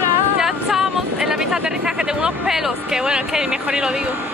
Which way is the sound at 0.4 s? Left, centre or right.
Centre.